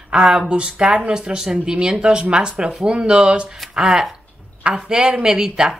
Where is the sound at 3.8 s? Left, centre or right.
Centre.